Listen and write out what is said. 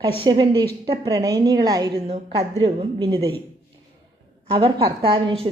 കശ്യപന്റെ ഇഷ്ടപ്രണയിനികളായിരുന്നു കദ്രുവും വിനിതയും. അവർ ഭർത്താവിനെ